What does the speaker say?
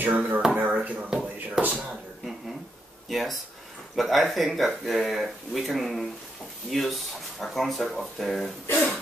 German or an American or Malaysian or a Spaniard. Yes, but I think that we can use a concept of the